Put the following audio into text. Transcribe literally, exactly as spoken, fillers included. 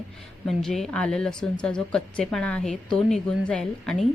म्हणजे आलं लसूणचा जो कच्चेपणा आहे तो निघून जाईल आणि.